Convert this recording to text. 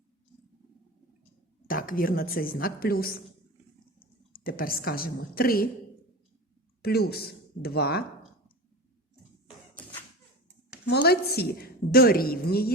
Так, вірно, це знак плюс. Тепер скажемо 3 плюс 2. Молодці. Дорівнює.